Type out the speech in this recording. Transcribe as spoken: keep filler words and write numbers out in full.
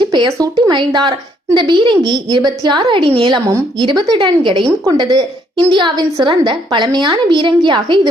பெயர் சூட்டி மகிழ்ந்தார். இந்த பீரங்கி இருபத்தி ஆறு அடி நீளமும் இருபது டன் எடையும் கொண்டது. இந்தியாவின் சிறந்த பழமையான பீரங்கியாக இது.